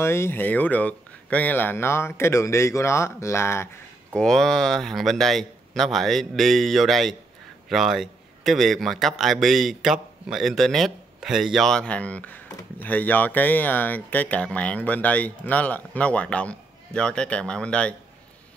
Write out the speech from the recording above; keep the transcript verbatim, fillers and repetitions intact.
Mới hiểu được, có nghĩa là nó cái đường đi của nó là của thằng bên đây, nó phải đi vô đây. Rồi cái việc mà cấp i pê, cấp mà internet thì do thằng thì do cái cái card mạng bên đây nó nó hoạt động, do cái card mạng bên đây.